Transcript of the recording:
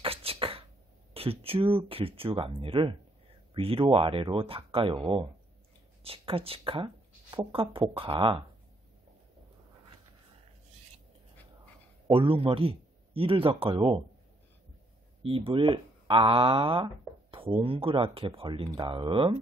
치카치카 길쭉길쭉 앞니를 위로 아래로 닦아요. 치카치카 포카포카. 얼룩말이 이를 닦아요. 입을 아 동그랗게 벌린 다음.